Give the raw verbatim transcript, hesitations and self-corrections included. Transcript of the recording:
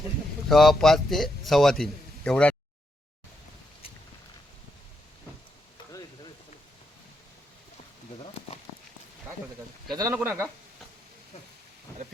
सव्वा पाच ते सव्वा तीन एवढा. गजरा नको ना का?